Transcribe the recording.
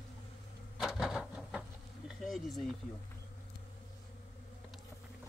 خیلی ضعیفیو.